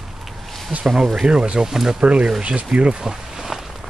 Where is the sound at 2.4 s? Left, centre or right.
Right.